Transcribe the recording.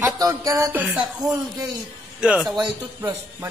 Atod ka na to sa Colgate sa white toothbrush.